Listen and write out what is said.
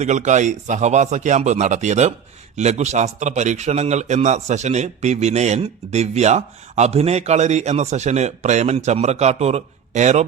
ക്കായി സഹവാസ ക്യാമ്പ് നടത്തിയത്. ലഘുശാസ്ത്ര പരീക്ഷണങ്ങൾ എന്ന സെഷന് പി വിനയൻ, ദിവ്യ, അഭിനയ കളരി എന്ന സെഷന് പ്രേമൻ ചമ്രക്കാട്ടൂർ, എയറോ.